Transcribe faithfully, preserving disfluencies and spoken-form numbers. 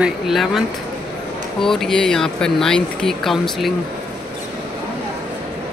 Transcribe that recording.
Eleventh और ये यहाँ पर नाइन्थ की काउंसलिंग।